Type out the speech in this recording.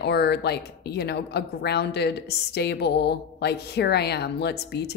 Or like, you know, a grounded, stable, like, here I am, let's be